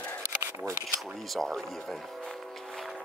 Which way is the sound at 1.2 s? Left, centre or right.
Centre.